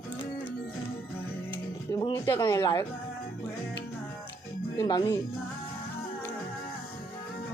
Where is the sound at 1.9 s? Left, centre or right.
Centre.